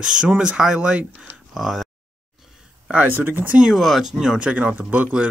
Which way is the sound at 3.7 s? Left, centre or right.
Centre.